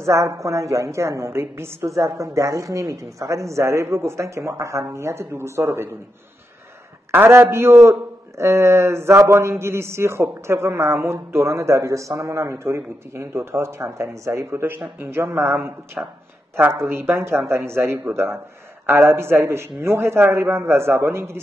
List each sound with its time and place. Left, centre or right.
0.0 s a woman's voice: right
7.1 s a man's voice: right